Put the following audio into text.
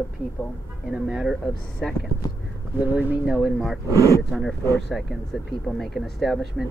People in a matter of seconds. Literally, we know in marketing that it's under 4 seconds that people make an establishment.